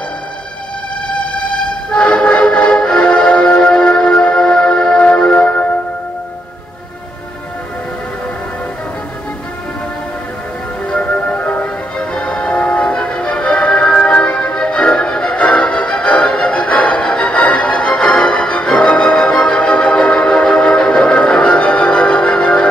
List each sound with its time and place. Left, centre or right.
1.0 s train: left
3.8 s music: centre
10.9 s music: left